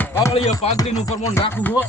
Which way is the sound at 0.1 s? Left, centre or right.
Left.